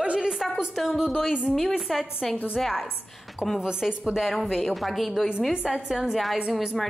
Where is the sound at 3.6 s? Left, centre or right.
Right.